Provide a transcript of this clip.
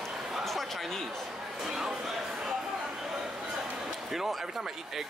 It's quite Chinese. You know, every time I eat egg,